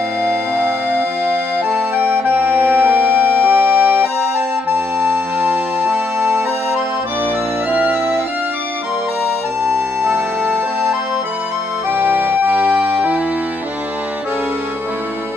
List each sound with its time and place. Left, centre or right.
0.7 s music: right
7.7 s music: right
9.7 s music: right
11.9 s accordion: right